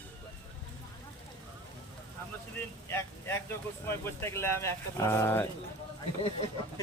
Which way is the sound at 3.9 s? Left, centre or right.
Centre.